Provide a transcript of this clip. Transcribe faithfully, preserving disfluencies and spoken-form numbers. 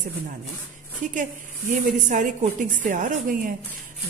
से बनाने हैं, ठीक है। ये मेरी सारी कोटिंग्स तैयार हो गई हैं।